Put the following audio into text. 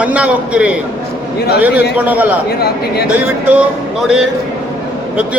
ಮಣ್ಣಾಗಿ ಹೋಗ್ತೀರಿ, ನಾವೇನು ಎತ್ಕೊಂಡು ಹೋಗಲ್ಲ. ದಯವಿಟ್ಟು ನೋಡಿ. ಪ್ರತಿ.